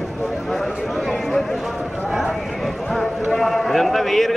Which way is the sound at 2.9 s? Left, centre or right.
Centre.